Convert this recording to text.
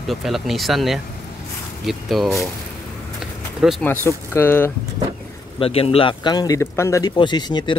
Dop velg Nissan ya gitu. Terus masuk ke bagian belakang, di depan tadi posisi nyetir.